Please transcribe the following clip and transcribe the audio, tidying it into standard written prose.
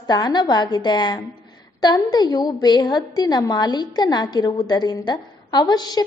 ಸ್ಥಾನವಾಗಿದೆ. ತಂದೆಯು ಬೇಹದ್ದಿನ ಮಾಲೀಕನಾಗಿರುವುದರಿಂದ ಅವಶ್ಯಕ.